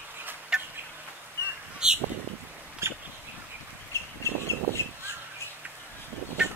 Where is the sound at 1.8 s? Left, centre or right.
Centre.